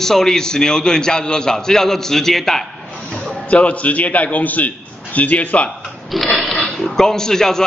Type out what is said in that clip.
受力10牛顿，加速多少？这叫做直接带，叫做直接带公式，直接算。公式叫做。